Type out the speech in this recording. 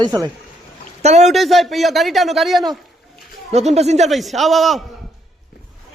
গাড়ি চালাই। তাহলে উঠে যাই, গাড়িটা আনো, গাড়ি আনো। নতুন প্যাসেঞ্জার পাইছি, আও আও আও।